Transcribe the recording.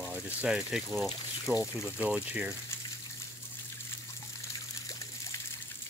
I decided to take a little stroll through the village here.